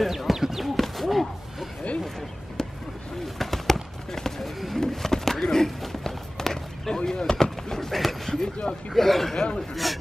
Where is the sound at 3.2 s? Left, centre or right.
Centre.